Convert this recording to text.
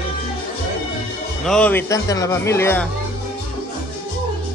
Nuevo habitante en la familia.